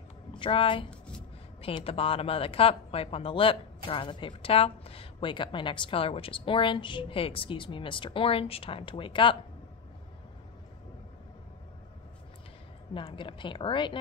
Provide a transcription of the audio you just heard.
Dry, paint the bottom of the cup, wipe on the lip, dry on the paper towel, wake up my next color, which is orange. Hey, excuse me, Mr. Orange, time to wake up. Now I'm gonna paint right